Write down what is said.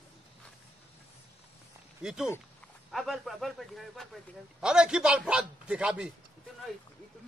Itu. Bhal pra, bhal pra dikhabi, bhal pra dikhabi. Are ki bhal pra dikhabi? Itu nohoi, itu.